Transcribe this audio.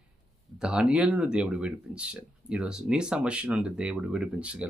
దానియేలును దేవుడు విడిపించాడు. ఈరోజు నీ సమస్య నుండి దేవుడు విడిపించగలడు.